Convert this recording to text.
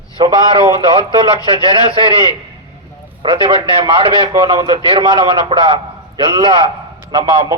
ಸುಮಾರು ಒಂದು 10 ಲಕ್ಷ ಜನ ಸೇರಿ ಪ್ರತಿಭಟನೆ ಮಾಡಬೇಕು ಅನ್ನೋ ಒಂದು ತೀರ್ಮಾನವನ್ನು ಕೂಡ ಎಲ್ಲ ನಮ್ಮ.